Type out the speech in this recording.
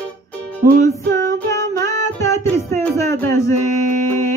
O samba mata a tristeza da gente.